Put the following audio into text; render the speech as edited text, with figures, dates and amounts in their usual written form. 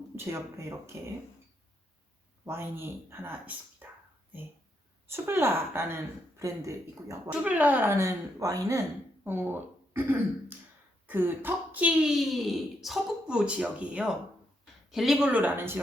제 옆에 이렇게 와인이 하나 있습니다. 네. 수블라라는 브랜드이고요. 수블라라는 와인은 그 터키 서북부 지역이에요. 겔리볼루라는 지역.